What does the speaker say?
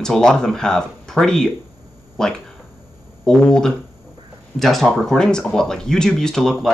And so a lot of them have pretty, like, old desktop recordings of what, like, YouTube used to look like.